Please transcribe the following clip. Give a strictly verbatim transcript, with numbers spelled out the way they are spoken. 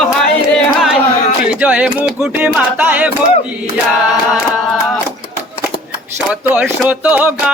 হায় রে হায়, বিজয় মুকুট মাথায় ভরিয়া শত শত।